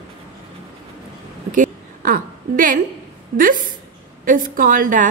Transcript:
Okay. Then this is called as